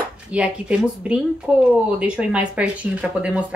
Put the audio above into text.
E aqui temos brinco. Deixa eu ir mais pertinho pra poder mostrar.